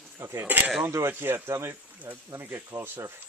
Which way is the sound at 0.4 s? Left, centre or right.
Right.